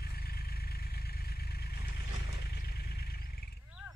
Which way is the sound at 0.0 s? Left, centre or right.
Left.